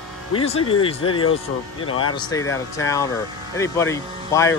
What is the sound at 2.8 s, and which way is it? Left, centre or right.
Speech, centre.